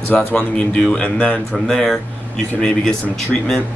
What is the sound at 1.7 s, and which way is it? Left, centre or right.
Speech, centre.